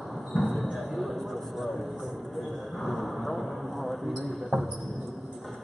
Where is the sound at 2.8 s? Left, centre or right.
Centre.